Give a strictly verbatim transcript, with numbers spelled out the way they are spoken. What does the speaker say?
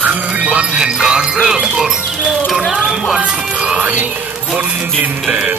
คืนวันแห่งการเริ่มต้น จนถึงวันสุดท้าย บนดินแดน